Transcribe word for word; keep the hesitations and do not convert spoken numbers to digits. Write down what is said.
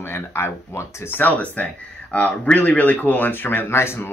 And I want to sell this thing. Uh, really, really cool instrument, nice and